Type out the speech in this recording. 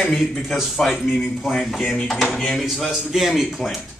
Gamete because phyte meaning plant, gamete being gamete, so that's the gamete plant.